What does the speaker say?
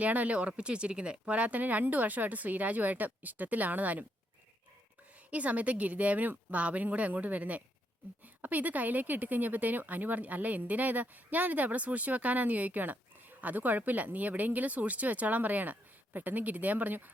കല്യാണമല്ലേ ഉറപ്പിച്ചു വെച്ചിരിക്കുന്നത്. പോരാത്തന്നെ 2 വർഷമായിട്ട് ശ്രീരാജുമായിട്ട് ഇഷ്ടത്തിലാണ് താനും. ഈ സമയത്ത് ഗിരിദേവനും ബാബനും കൂടെ അങ്ങോട്ട് വരുന്നേ. അപ്പോൾ ഇത് കയ്യിലേക്ക് ഇട്ട് കഴിഞ്ഞപ്പോഴത്തേനും അനു പറഞ്ഞു, അല്ല എന്തിനാ ഇത്, ഞാനിത് എവിടെ സൂക്ഷിച്ചു വെക്കാനാന്ന് ചോദിക്കുകയാണ്. അത് കുഴപ്പമില്ല, നീ എവിടെയെങ്കിലും സൂക്ഷിച്ചു വെച്ചോളാൻ പറയാണ്. പെട്ടെന്ന് ഗിരിദേവൻ പറഞ്ഞു,